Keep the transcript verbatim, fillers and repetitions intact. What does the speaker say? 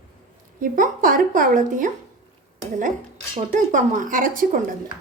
இப்போ பருப்பு அவ்வளோத்தையும் அதில் போட்டு இப்போ அரைச்சி கொண்டு வந்து.